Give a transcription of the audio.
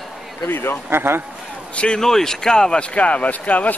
Capito? Uh-huh. Se noi scava, scava, scava,